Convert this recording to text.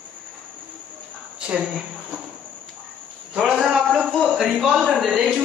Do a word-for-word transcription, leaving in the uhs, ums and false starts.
चलिए थोड़ा सा हम आप लोग को रिकॉल कर देते हैं।